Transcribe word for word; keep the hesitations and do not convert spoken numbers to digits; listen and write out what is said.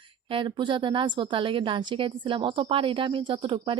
হ্যাঁ, পূজাতে নাচবো, তার লেগে ডান্স শিখাইতেছিলাম। অত পারি না আমি, যতটুকু পারি।